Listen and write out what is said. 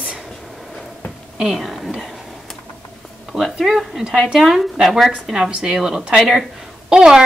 And pull that through and tie it down. That works, and obviously a little tighter. Or